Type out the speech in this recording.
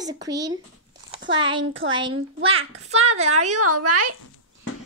The queen. Clang, clang, whack. Father, are you all right?